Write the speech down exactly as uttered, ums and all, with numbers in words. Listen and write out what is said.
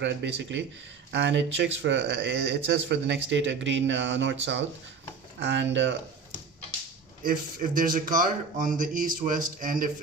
Red basically, and it checks for uh, it says for the next data green uh, north south, and uh, if if there's a car on the east west end, if.